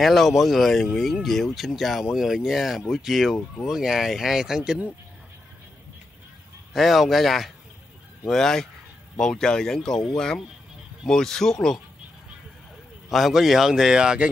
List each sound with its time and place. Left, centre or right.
0.0 s speech: centre
6.7 s speech: centre
13.1 s speech: centre